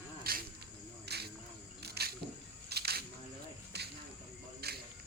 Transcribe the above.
มาเลยนั่งตรงบนนี่เลย